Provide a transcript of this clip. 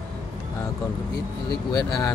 Còn một ít click USA.